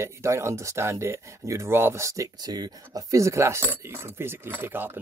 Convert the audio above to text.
You don't understand it, and you'd rather stick to a physical asset that you can physically pick up and